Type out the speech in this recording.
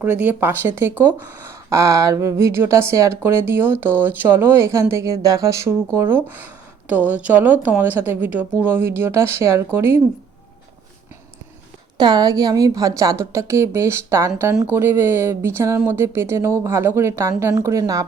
করে দিয়ে পাশে থেকো আর ভিডিওটা শেয়ার করে দিও। তো চলো এখান থেকে দেখা শুরু করো। তো চলো তোমাদের সাথে পুরো ভিডিওটা শেয়ার করি। তার আগে আমি চাদরটাকে বেশ টান টান করে বিছানার মধ্যে পেতে নেবো। ভালো করে টান টান করে না।